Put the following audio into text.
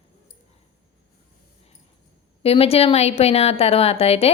విమజ్జనం అయిపోయిన తర్వాత అయితే.